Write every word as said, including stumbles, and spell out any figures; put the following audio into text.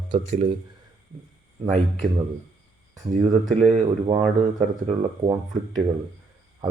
മൊത്തത്തിൽ നയിക്കുന്നത്. ജീവിതത്തിലെ ഒരുപാട് തരത്തിലുള്ള കോൺഫ്ലിക്റ്റുകൾ.